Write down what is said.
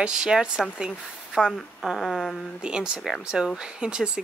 I shared something fun on the Instagram, so just in